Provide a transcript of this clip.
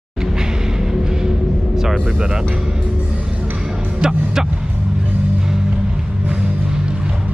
Sorry, bleep that out. Da, da.